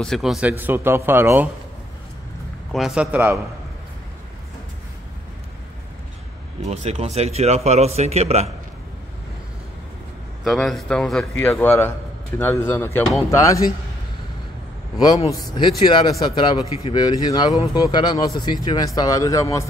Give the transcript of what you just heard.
Você consegue soltar o farol com essa trava. E você consegue tirar o farol sem quebrar. Então nós estamos aqui agora finalizando aqui a montagem. Vamos retirar essa trava aqui que veio original e vamos colocar a nossa. Assim que tiver instalado eu já mostro.